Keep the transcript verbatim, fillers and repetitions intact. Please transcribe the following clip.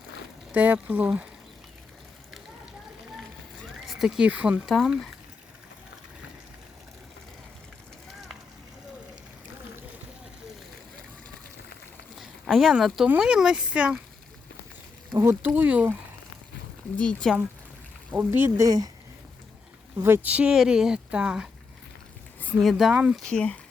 Тепло. Ось такий фонтан. А я натомилася, готую дітям обіди, вечері та сніданки.